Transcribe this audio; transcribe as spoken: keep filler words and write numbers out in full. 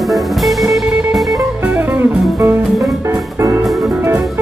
(no speech)